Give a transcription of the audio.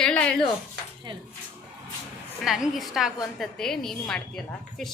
ಹೇಳು. ಹೇಳು. ನನಗಿಷ್ಟ ಆಗುವಂಥದ್ದೇ ನೀನು ಮಾಡ್ತೀಯಲ್ಲ. ಫಿಶ್.